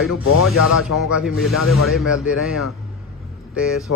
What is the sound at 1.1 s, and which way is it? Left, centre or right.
Speech, centre.